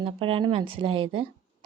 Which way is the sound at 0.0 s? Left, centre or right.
Right.